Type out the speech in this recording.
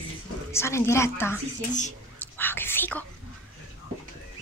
Sono in diretta? Sì. Wow, che figo!